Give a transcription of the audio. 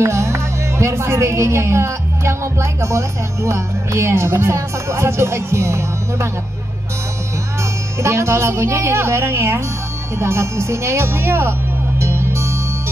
Versi reggae-nya ya. Yang mempelai nggak boleh sayang dua. cukup Iya, benar. Sayang satu aja. Satu aja. Iya, bener banget. Oke. Kita yang tahu lagunya nyanyi bareng ya. Kita angkat musiknya yuk, yuk.